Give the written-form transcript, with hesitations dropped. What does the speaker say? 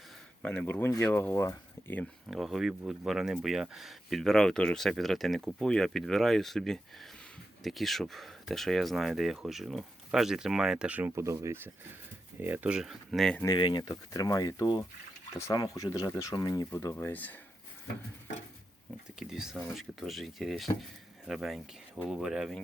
У мене бургундія вагова і вагові будуть барани, бо я підбираю теж все підряд, я не купую, а підбираю собі такі, щоб те, що я знаю, де я хочу. Ну, кожен тримає те, що йому подобається. І я теж не виняток. Тримаю ту, та саме хочу держати, що мені подобається. Ось такі дві самочки теж інтересні, рябенькі, голуборябенькі.